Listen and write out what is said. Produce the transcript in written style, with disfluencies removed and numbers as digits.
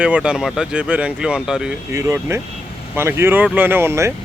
Layout అనమాట. Jayabheri enclave అంటారు ఈ రోడ్ని. మనకి ఈ రోడ్లోనే ఉన్నాయి.